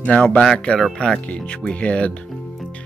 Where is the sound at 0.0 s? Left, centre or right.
Centre.